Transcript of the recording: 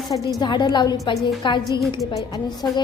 साठी झाडं लावली पाहिजे, काळजी घेतली पाहिजे आणि सगळे.